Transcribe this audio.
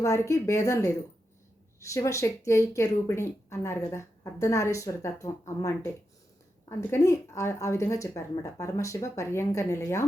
వారికి భేదం లేదు. శివశక్తి ఐక్య రూపిణి అన్నారు కదా, అర్ధనారీశ్వర తత్వం అమ్మ అంటే. అందుకని ఆ విధంగా చెప్పారనమాట. పరమశివ పర్యంక నిలయాం.